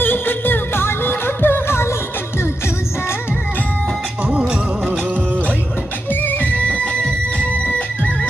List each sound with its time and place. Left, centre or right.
0.0 s music: left
4.3 s music: centre
6.1 s music: left